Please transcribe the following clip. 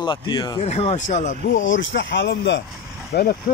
Bir Allah diyor. kere maşallah. Bu oruçta halim da. Beni.